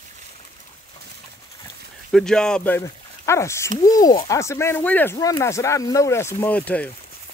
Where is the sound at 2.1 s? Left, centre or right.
Centre.